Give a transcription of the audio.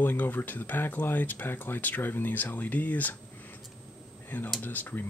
Rolling over to the PackLites, PackLites driving these LEDs, and I'll just